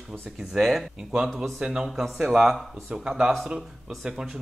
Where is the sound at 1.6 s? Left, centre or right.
Centre.